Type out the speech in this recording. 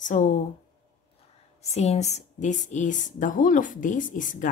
So, since this is the whole of this is